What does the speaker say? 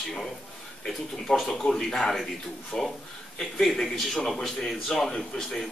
È tutto un posto collinare di tufo, e vede che ci sono queste zone, queste